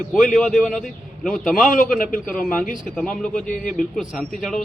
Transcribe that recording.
કોઈ લેવા દેવા નથી. એટલે હું તમામ લોકોને અપીલ કરવા માંગીશ કે તમામ લોકો જે એ બિલકુલ શાંતિ જાળવશે.